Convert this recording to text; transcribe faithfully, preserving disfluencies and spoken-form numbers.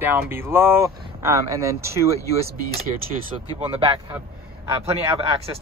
Down below, um, and then two U S Bs here too. So people in the back have uh, plenty of access.